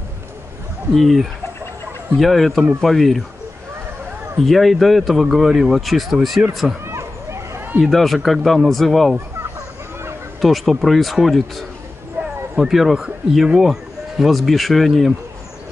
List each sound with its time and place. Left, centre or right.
0.9 s speech: centre
4.5 s speech: centre
6.4 s speech: centre
6.9 s a sound: right
7.9 s speech: centre
10.4 s speech: centre
12.2 s a sound: right
12.5 s speech: centre